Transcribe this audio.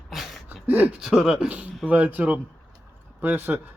Вчора вечором пише.